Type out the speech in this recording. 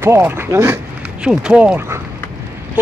Porco. Sono un porco.